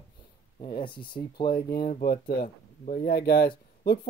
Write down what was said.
SEC play again. But yeah, guys, look.